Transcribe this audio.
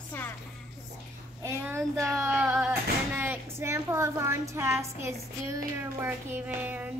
And an example of on task is do your work even